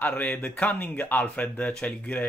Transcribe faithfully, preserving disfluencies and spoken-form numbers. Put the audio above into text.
The Cunning Alfred, cioè il,